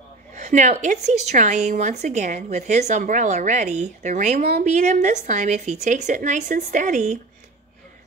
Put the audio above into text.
Now Itzy's trying once again with his umbrella ready. The rain won't beat him this time if he takes it nice and steady.